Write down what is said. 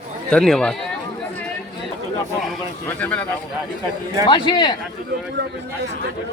ધન્યવાદ.